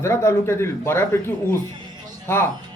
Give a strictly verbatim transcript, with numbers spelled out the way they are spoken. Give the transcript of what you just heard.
आजरा तालुक्यातील बऱ्यापैकी ऊस हा.